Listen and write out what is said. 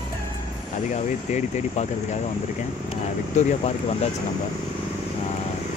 அதுக்காகவே தேடி தேடி பார்க்கறதுக்காக வந்திருக்கேன். விக்டோரியா பார்க் வந்தாச்சு நம்ம.